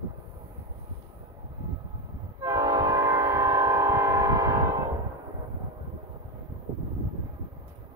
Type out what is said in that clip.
(no speech)